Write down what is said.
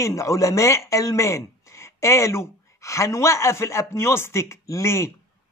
علماء ألمان قالوا هنوقف ال apneustic ليه؟